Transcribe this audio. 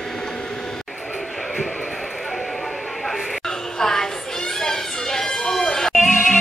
5, 6, 7, steps forward.